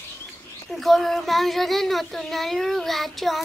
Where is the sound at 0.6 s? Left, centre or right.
Centre.